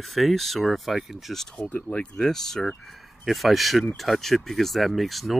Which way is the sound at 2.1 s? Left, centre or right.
Centre.